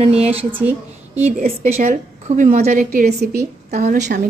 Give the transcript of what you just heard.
নিয়ে এসেছি ঈদ স্পেশাল খুবই মজার একটি রেসিপি, তা হলো শামি।